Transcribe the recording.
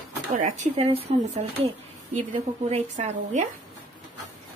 और अच्छी तरह इसको मसल के ये भी देखो पूरा एक साथ हो गया।